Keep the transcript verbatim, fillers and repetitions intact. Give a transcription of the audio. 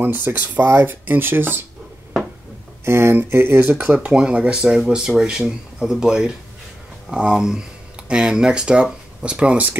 One six five inches, and it is a clip point, like I said, with serration of the blade. Um, and next up, let's put on the scale.